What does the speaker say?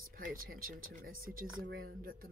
Pay attention to messages around at the